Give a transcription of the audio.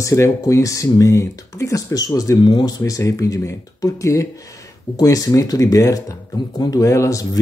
É o conhecimento. Por que que as pessoas demonstram esse arrependimento? Porque o conhecimento liberta. Então, quando elas